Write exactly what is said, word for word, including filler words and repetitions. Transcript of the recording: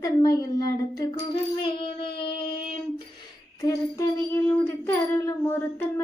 தன்மையில் நடத்து குகன் வேலே. திருத்தணியில் உதித்தருளும் ஒருத்தன்.